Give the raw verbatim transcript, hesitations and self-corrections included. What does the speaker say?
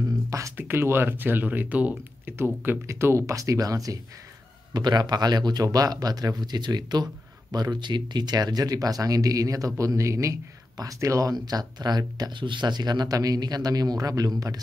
Pasti keluar jalur itu, itu itu pasti banget sih. Beberapa kali aku coba baterai Fujitsu itu baru di charger dipasangin di ini ataupun di ini pasti loncat, rada susah sih karena Tamiya ini kan Tamiya murah, belum pada.